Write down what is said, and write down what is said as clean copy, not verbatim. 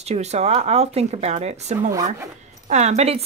too, so I'll think about it some more. But it's